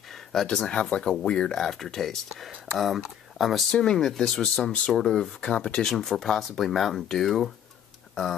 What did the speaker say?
It doesn't have like a weird aftertaste. I'm assuming that this was some sort of competition for possibly Mountain Dew.